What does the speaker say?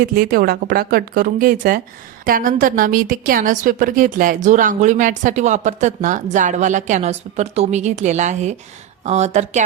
घेतली तेवढा कपडा कट करून घ्यायचा आहे. त्यानंतर ना मी इथे कॅनव्हास पेपर घेतला आहे, जो रांगोळी मॅटसाठी वापरतात ना जाडवाला कॅनव्हास पेपर, तो मी घेतलेला आहे. तर.